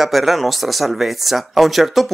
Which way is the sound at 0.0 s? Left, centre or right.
Centre.